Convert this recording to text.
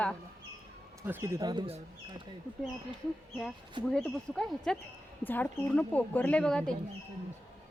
बस किती आत बस. कुठे आत बसू? ह्या गुहेत बसू का? ह्याच्यात झाड पूर्ण पोखरलंय बघा ते.